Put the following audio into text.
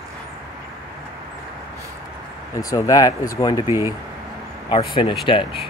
And so that is going to be our finished edge.